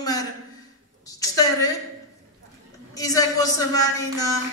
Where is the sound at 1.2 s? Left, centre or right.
Centre.